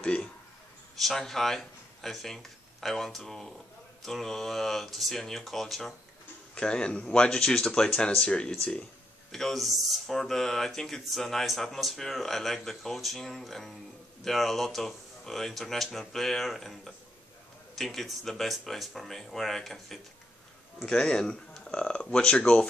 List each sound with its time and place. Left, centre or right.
0.0 s a man's voice: centre
0.9 s speech: centre
6.5 s speech: centre
9.3 s speech: centre
20.8 s speech: centre